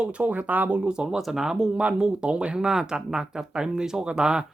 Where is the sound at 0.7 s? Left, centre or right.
Right.